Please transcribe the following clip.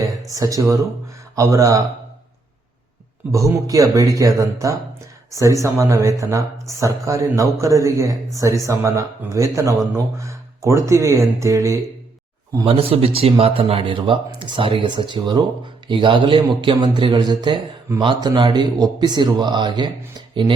ಸಚಿವರು ಅವರ ಬಹುಮುಖ್ಯ ಬೇಡಿಕೆಯಾದಂಥ ಸರಿಸಮಾನ ವೇತನ, ಸರ್ಕಾರಿ ನೌಕರರಿಗೆ ಸರಿಸಮಾನ ವೇತನವನ್ನು ಕೊಡ್ತೀವಿ ಅಂತೇಳಿ ಮನಸ್ಸು ಬಿಚ್ಚಿ ಮಾತನಾಡಿರುವ ಸಾರಿಗೆ ಸಚಿವರು ಈಗಾಗಲೇ ಮುಖ್ಯಮಂತ್ರಿಗಳ ಜೊತೆ ಮಾತನಾಡಿ ಒಪ್ಪಿಸಿರುವ ಹಾಗೆ. ಇನ್ನೇ.